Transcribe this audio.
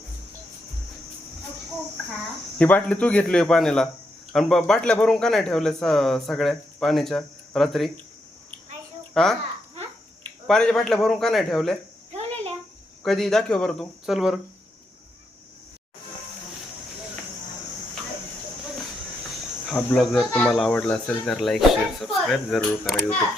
ही बाटली तू घेतली होय पाण्याला आणि बाटल्या भरून का नाही ठेवल्या सगळ्या पाण्याच्या रात्री? हा, पाण्याच्या बाटल्या भरून का नाही ठेवल्या? ठेवलेल्या. कधी? दाखव बरं तू, चल बरं. हा ब्लॉग जर तुम्हाला आवडला असेल तर like, share, subscribe जरूर करा यूट्यूब.